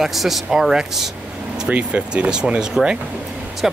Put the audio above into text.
Lexus RX 350. This one is gray. It's got